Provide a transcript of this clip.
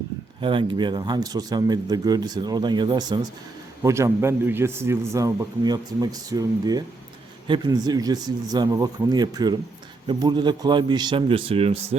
Herhangi bir yerden, hangi sosyal medyada gördüyseniz oradan yazarsanız, hocam ben de ücretsiz yıldızname bakımı yaptırmak istiyorum diye hepinize ücretsiz yıldızname bakımını yapıyorum. Ve burada da kolay bir işlem gösteriyorum size.